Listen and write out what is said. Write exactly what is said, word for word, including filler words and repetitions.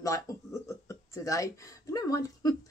Like today, but never mind.